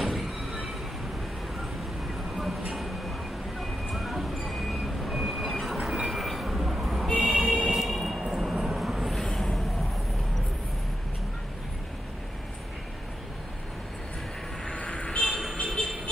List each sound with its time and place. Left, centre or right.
0.0 s train: centre
2.3 s vehicle: centre
2.7 s train: centre
3.6 s vehicle: centre
7.2 s a sound: centre
7.7 s vehicle: centre
14.6 s vehicle: centre
15.5 s music: centre